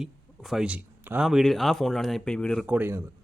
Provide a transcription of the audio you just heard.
5G. ആ ഫോണിലാണ് ഞാൻ ഇപ്പോൾ ഈ വീഡിയോ റെക്കോർഡ് ചെയ്യുന്നത്.